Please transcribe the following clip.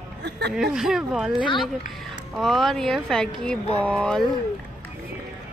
Ball लेने के, और ये फेंकी बॉल।